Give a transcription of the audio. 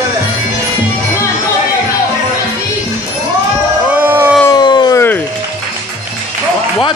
Oi! Watch.